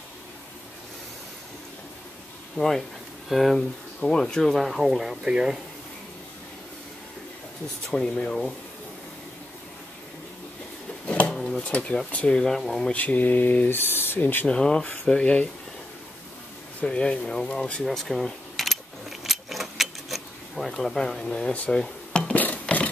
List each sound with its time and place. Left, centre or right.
2.5 s speech: centre
4.0 s speech: centre
7.9 s speech: centre
11.2 s drawer open or close: centre
11.6 s speech: left
12.4 s speech: centre
12.9 s speech: left
14.5 s speech: centre
16.8 s speech: centre
17.8 s keys jangling: centre
21.6 s a sound: centre
22.3 s a sound: left